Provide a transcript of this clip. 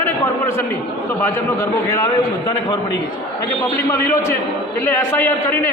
ને કોર્પોરેશનની, તો ભાજપનો ગરબો ઘેરાવે એવું બધાને ખબર પડી ગઈ, કારણ કે પબ્લિકમાં વિરોધ છે. એટલે એસઆઈઆર કરીને.